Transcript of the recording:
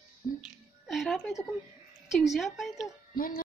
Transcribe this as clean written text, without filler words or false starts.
Air apa itu? Kencing siapa itu? Mana?